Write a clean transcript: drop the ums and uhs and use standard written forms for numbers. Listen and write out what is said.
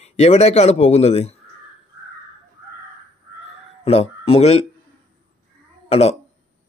എവിടേക്കാണ് പോകുന്നത്? കണ്ടോ, മുകളിൽ കണ്ടോ.